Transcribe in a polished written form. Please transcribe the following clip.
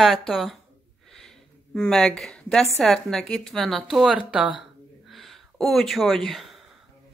Meg desszertnek itt van a torta, úgyhogy.